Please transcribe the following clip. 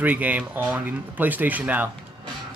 3 game on the PlayStation Now.